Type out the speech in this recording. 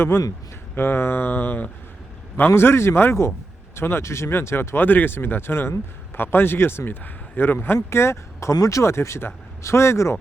여러분 망설이지 말고 전화 주시면 제가 도와드리겠습니다. 저는 박관식이었습니다. 여러분 함께 건물주가 됩시다. 소액으로.